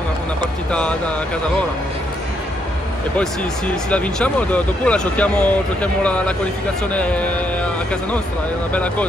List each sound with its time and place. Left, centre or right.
0.7 s speech: centre
3.2 s speech: centre